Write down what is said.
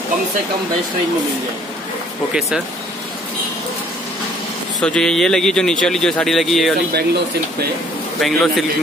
कम से कम best range में मिल जाएगी। Okay sir. सो जो ये लगी, जो नीचे वाली जो साड़ी लगी, ये वाली बेंगलोर सिल्क पे, बेंगलोर सिल्क।